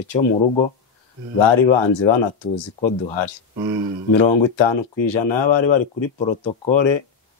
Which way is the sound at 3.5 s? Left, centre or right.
Centre.